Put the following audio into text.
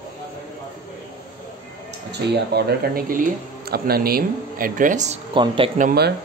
अच्छा, ये आप ऑर्डर करने के लिए अपना name, address, contact number.